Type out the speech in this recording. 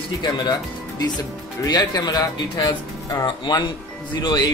HD camera. This rear camera, it has 108.